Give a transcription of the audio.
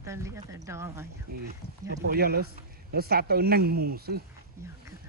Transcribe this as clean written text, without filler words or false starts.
Taw liab taw do los. Pom yog lawv xa taw neeg mus xwb.